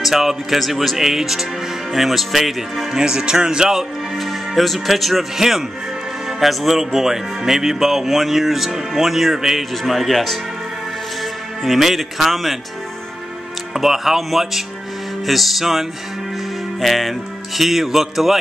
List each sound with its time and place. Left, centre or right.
0.0 s speech: centre
3.0 s speech: centre
4.2 s speech: centre
11.6 s speech: centre
13.7 s speech: centre